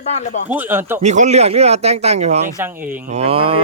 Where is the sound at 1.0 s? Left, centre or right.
Centre.